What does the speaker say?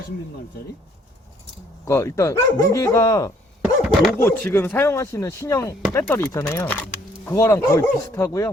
40몇만 원짜리? 그러니까 일단 무게가 요거 지금 사용하시는 신형 배터리 있잖아요. 그거랑 거의 비슷하고요.